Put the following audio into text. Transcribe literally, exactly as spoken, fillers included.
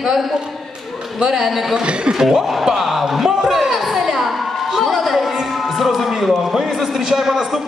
Зверху вареником. Опа! Молодець! Василя! Молодець! Швидко і зрозуміло. Ми зустрічаємо наступного.